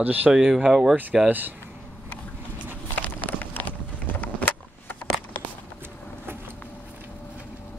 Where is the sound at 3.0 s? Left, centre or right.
Left.